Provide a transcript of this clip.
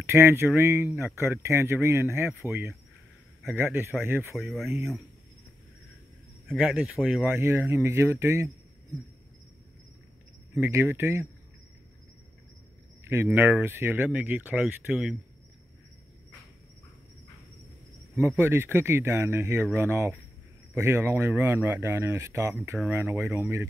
Tangerine, I cut a tangerine in half for you. I got this right here for you, right here. I got this for you right here. Let me give it to you. Let me give it to you. He's nervous here. Let me get close to him. I'm going to put these cookies down there. He'll run off. But he'll only run right down there and stop and turn around and wait on me to